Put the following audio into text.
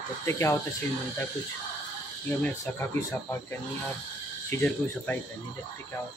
देखते क्या होता है, सीन बनता है कुछ। ये हमें सखा की सफाई करनी है और सीजर को भी सफाई करनी है, देखते क्या होता है।